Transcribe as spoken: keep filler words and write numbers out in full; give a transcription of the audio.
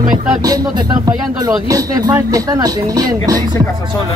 Me estás viendo, te están fallando los dientes, mal te están atendiendo. ¿Qué me dice Casasola?